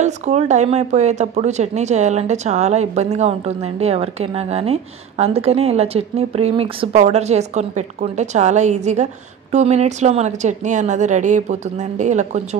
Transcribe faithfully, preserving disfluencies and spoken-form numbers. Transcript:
School time అయిపోయేటప్పుడు chutney చేయాలంటే చాలా ఇబ్బందిగా ఉంటుందండి ఎవరికైనా కానీ. అందుకని ఇలా చట్నీ ప్రీమిక్స్ పౌడర్ చేసుకొని పెట్టుకుంటే చాలా ఈజీగా టూ మినిట్స్లో మనకు చట్నీ అన్నది రెడీ అయిపోతుందండి. ఇలా కొంచెం.